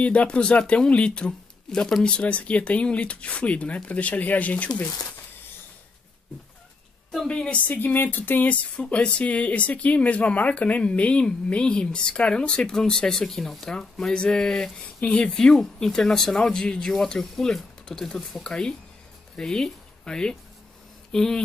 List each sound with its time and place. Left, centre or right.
0.0 s speech: left
7.2 s speech: centre
7.6 s speech: left
8.7 s speech: centre
21.1 s a sound: centre